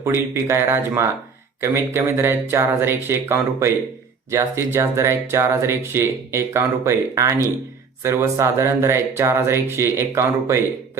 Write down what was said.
पुढील पीक आहे राजमा. कमीत कमी दर आहेत 4151 रुपये, जास्तीत जास्त दर आहेत 4151 रुपये आणि सर्वसाधारण दर आहेत 4151 रुपये.